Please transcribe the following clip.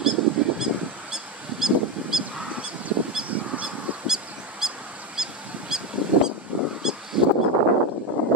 (no speech)